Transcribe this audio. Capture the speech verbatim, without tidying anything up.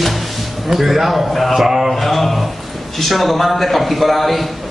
Ci vediamo. Ciao. Ci sono domande particolari?